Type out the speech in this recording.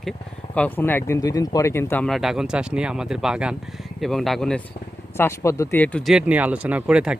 কখনো একদিন দুই দিন পরে কিন্তু আমরা ড্রাগন চাষ নিয়ে আমাদের বাগান এবং ড্রাগনের চাষ পদ্ধতি A to Z নিয়ে আলোচনা করে থাকি।